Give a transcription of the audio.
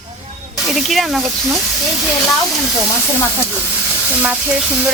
এটা কি রান্না করছো মা? এই যে লাউ ঘন্ট মাছের মাথা দিয়ে। মাছের সুন্দর।